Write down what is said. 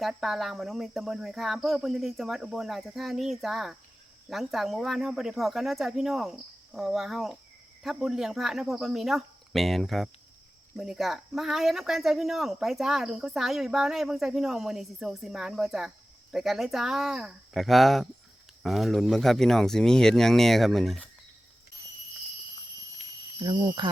กัดป่าลางบ้านหนองเม็กตำบลห้วยคาอำเภอพุนทลีจังหวัดอุบลราชธานีจ้า หลังจากเมื่อวานเฮาบ่ได้พอกันเนาะจ้าพี่น้องเพราะว่าเฮาทับบุญเลี้ยงพระเนาะพ่อปะมีเนาะ แมนครับ มื้อนี้ก็มาหาเฮ็ดน้ำกันจ้าพี่น้องไปจ้าลุงกับสาวอยู่อีบ่าวในเบิ่งจ้าพี่น้องมื้อนี้สิโศกสิหมานบ่จ้าไปกันเลยจ้า ไปครับ อ๋อลุ้นเบิ่งครับพี่น้องสิมีเห็ดหยังแน่ครับมื้อนี้ ละงูข